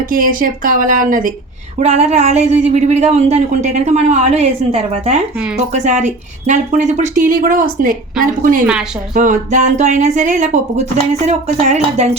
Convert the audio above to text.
ఏ shape కావాలా అన్నది. ఇప్పుడు అలా రాలేదు, ఇది విడివిడిగా ఉందనుకుంటే కనుక మనం ఆలు వేసిన తర్వాత ఒక్కసారి నలుపుకునేది, ఇప్పుడు స్టీల్ కూడా వస్తున్నాయి నలుపుకునేవి, దాంతో అయినా సరే ఇలా పప్పు గుత్తితో అయినా సరే ఒక్కసారి ఇలా.